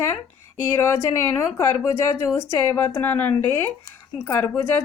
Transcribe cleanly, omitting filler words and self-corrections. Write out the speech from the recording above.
ఈరోజు నేను కర్బూజా జ్యూస్ చేయబోతున్నానండి. కర్బూజా.